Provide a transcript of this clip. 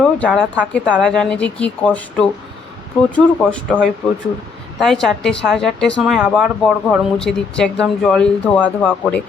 যারা থাকে তারা জানে যে কী কষ্ট, প্রচুর কষ্ট হয়, প্রচুর। তাই 4টে 4:30-এর সময় আবার বর ঘর মুছে দিচ্ছে, একদম জল ধোয়া ধোয়া করে।